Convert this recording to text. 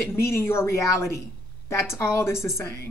Meeting your reality. That's all this is saying.